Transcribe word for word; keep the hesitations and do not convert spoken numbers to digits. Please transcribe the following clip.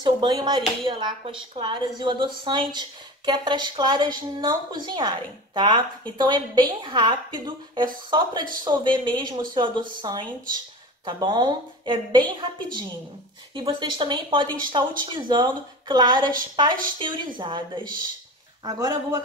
Seu banho-maria lá com as claras e o adoçante, que é para as claras não cozinharem, tá? Então é bem rápido, é só para dissolver mesmo o seu adoçante, tá bom? É bem rapidinho. E vocês também podem estar utilizando claras pasteurizadas. Agora vou